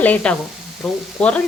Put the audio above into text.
Late ஆகும். குறைஞ்ச.